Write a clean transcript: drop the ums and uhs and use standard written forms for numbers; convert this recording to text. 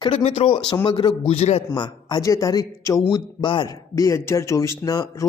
ખેડૂત મિત્રો, સમગ્ર ગુજરાતમાં આજે તારીખ 14/12/2024ના રોજ.